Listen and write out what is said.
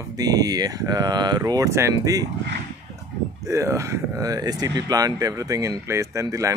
The roads and the STP plant, everything in place, then the land.